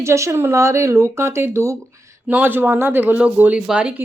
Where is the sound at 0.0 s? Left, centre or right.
Right.